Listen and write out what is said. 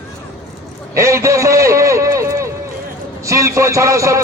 এই দেশে শিল্প ছাড়া সব।